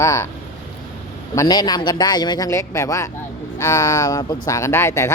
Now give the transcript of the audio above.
ว่า มันแนะนำกันได้ใช่ไหมช่างเล็กแบบว่า ได้ มาปรึกษากันได้แต่